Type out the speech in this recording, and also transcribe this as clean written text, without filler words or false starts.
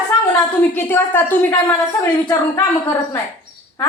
सांगू ना तुम्ही किती वाजता, तुम्ही काय मला सगळे विचारून काम करत नाही. हा?